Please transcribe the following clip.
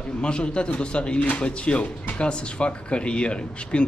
Majoritatea dosarele le făceau ca să-și facă carieră și pentru